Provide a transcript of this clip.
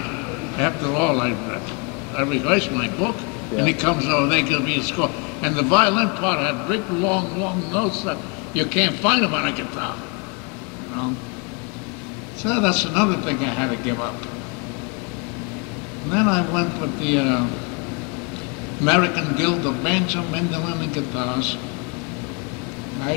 After all, I rehearsed my book, and he comes over, they give me a score. And the violin part had big, long, long notes that you can't find them on a guitar. You know? So that's another thing I had to give up. And then I went with the American Guild of Banjo, Mandolin, and Guitars. I